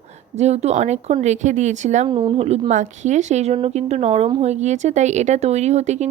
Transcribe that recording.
যেহেতু অনেকক্ষণ রেখে দিয়েছিলাম নুন হলুদ মাখিয়ে, সেই জন্য কিন্তু নরম হয়ে গিয়েছে। তাই এটা তৈরি হতে কিন্তু।